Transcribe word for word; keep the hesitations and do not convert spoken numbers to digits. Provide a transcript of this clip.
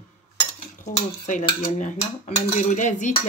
نخويو البصيله ديالنا هنا، ما نديرو لا زيت.